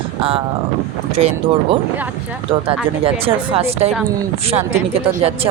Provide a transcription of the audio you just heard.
Train ধরবো, তো তার জন্য যাচ্ছি। আর ফার্স্ট টাইম শান্তিনিকেতন যাচ্ছি।